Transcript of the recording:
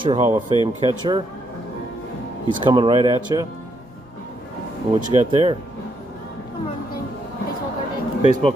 Hall of Fame catcher. He's coming right at you. What you got there? Home run thing. Baseball card. Baseball.